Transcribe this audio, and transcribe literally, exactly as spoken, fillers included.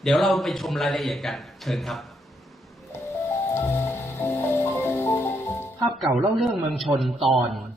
เดี๋ยวเราไปชมรายละเอียดกันเชิญครับ ภาพเก่าเล่าเรื่องเมืองชนตอน